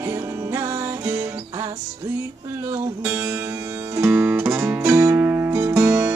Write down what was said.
Every night I sleep alone.